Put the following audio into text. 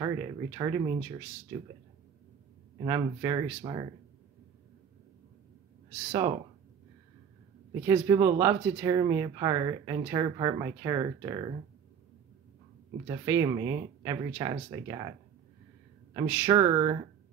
Retarded means you're stupid. And I'm very smart. So, because people love to tear me apart and tear apart my character, defame me every chance they get. I'm sure